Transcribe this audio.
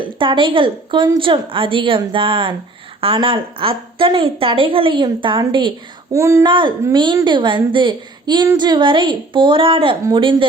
தடைகள் கொஞ்சம் அதிகம்தான். ஆனால் அத்தனை தடைகளையும் தாண்டி உன்னால் மீண்டு வந்து இன்று வரை போராட முடிந்த.